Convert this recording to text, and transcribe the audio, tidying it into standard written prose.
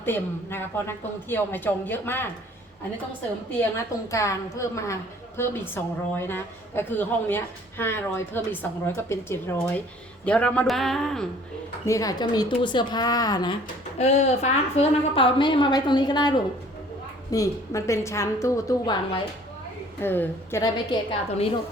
เต็มนะคะเพราะนักท่องเที่ยวมาจองเยอะมาก อันนี้ต้องเสริมเตียงนะตรงกลางเพิ่มมาเพิ่มอีก 200 นะ ก็คือห้องเนี้ย500 เพิ่มอีก 200 ก็เป็น 700 เดี๋ยวเรามาดูบ้าง นี่ค่ะจะมีตู้เสื้อผ้านะ เออฟ้าเฟิร์สนะกระเป๋าแม่มาไว้ตรงนี้ก็ได้ลูก นี่มันเป็นชั้นตู้วางไว้ เออ จะได้ไม่เกะกะตรงนี้ลูก